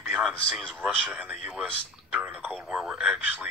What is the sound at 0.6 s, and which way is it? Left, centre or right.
Speech, centre.